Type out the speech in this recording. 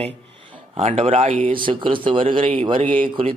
ஆண்டவராகிய இயேசு கிறிஸ்து வருகையை குறித்து.